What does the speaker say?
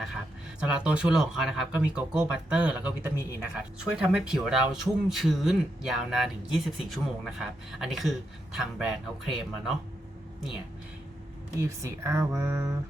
นะครับสำหรับตัวชูโรงของเขานะครับ ก็มีcocoa butter แล้วก็วิตามินอีนะครับ ช่วยทำให้ผิวเราชุ่มชื้นยาวนานถึง 24 ชั่วโมงนะครับ อันนี้คือทางแบรนด์เขาเคลมมาเนาะ เนี่ย 24 hour.